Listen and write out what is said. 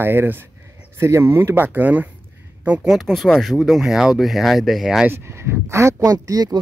Aéreas. Seria muito bacana. Então conto com sua ajuda, R$1, R$2, R$10, a quantia que